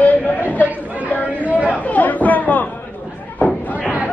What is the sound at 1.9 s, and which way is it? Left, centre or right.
Chatter, left.